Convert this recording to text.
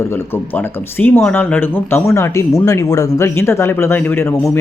வணக்கம். சீமானால் நடுங்கும் தமிழ்நாட்டின் முன்னணி ஊடகங்கள், இந்த தலைப்பில் தான் இந்த வீடியோ நம்ம.